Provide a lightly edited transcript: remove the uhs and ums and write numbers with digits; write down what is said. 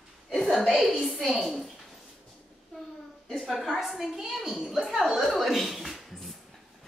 It's a baby sink. It's for Carson and Cammy. Look how little it is.